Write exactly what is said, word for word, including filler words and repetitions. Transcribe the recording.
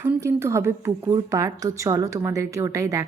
এখন কিন্তু হবে পুকুর পাড়, তো চলো তোমাদেরকে ওটাই দেখ।